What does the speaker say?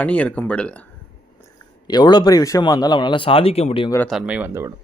சனி இருக்கும் பொழுது எவ்வளோ பெரிய விஷயமா இருந்தாலும் அவனால் சாதிக்க முடியுங்கிற தன்மை வந்துவிடும்.